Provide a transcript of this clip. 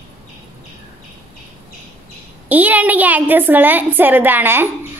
ഈ രണ്ട് കാക്ടസുകൾ ചെറുതാണ്.